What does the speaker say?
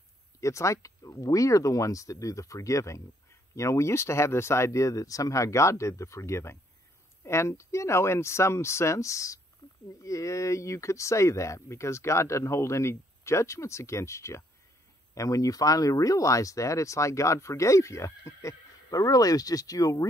It's like we are the ones that do the forgiving. You know, we used to have this idea that somehow God did the forgiving. And, you know, in some sense, you could say that because God doesn't hold any judgments against you. And when you finally realize that, it's like God forgave you. But really, it was just you.